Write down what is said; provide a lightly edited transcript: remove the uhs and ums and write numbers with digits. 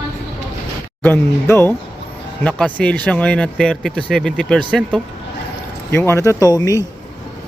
Ganda oh. Naka-sale siya ngayon ng 30 to 70% oh. Yung ano to, Tommy.